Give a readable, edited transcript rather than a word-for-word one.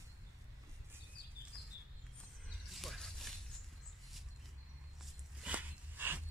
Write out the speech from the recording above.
Bueno.